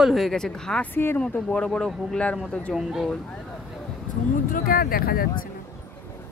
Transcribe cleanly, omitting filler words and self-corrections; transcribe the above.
হয়ে গেছে, ঘাসের মতো বড় বড় হোগলার মতো জঙ্গল, সমুদ্রকে আর দেখা যাচ্ছে না।